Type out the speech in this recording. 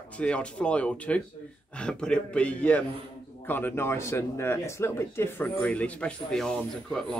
To the odd fly or two, but it'll be kind of nice, and it's a little bit different really, especially the arms. I quite